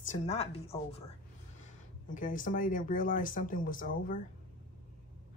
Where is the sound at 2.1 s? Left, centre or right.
Left.